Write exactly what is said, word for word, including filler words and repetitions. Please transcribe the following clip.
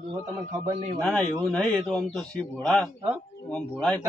ડોહો તમને ખબર નહીં. ના ના, એવું નહીં, એ તો આમ તો સી ભોળા, આમ ભોળા.